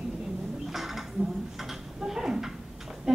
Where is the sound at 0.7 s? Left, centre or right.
Centre.